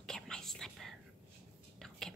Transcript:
Get my slipper. Don't get